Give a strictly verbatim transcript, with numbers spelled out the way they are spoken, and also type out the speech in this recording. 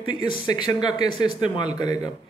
इस सेक्शन का कैसे इस्तेमाल करेगा?